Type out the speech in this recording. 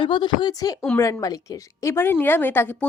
বদল হয়েছে উমরান মালিকের। এবারে নিলামে তাকে।